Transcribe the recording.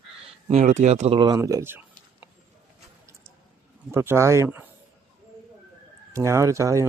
ഇനി അടുത്ത് യാത്ര തുടരാമെന്ന് വിചാരിച്ചു. അപ്പോൾ ഞാനൊരു ചായയും.